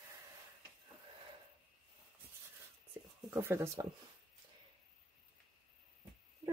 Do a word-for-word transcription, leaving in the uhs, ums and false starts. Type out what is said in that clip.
Let's see, we'll go for this one.